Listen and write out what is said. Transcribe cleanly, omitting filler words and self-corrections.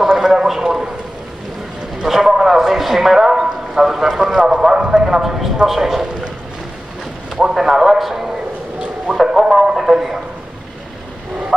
Περιφερειακό Συμβούλιο. Τους είπαμε να δει σήμερα, να δεσμευτούν να το βάλουν και να ψηφιστεί ως έχει. Ούτε να αλλάξει, ούτε κόμμα, ούτε τελεία.